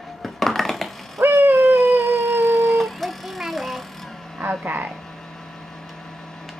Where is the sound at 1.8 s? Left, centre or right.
Centre.